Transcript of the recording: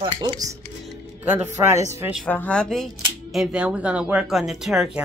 Oops. Gonna fry this fish for hubby, and then we're gonna work on the turkey.